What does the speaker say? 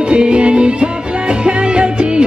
And you talk like coyote.